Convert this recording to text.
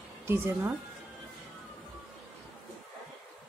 ডিজাইনত।